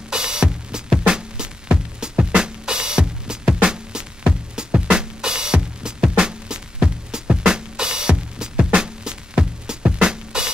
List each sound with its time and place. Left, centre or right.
0.1 s music: right
4.2 s music: right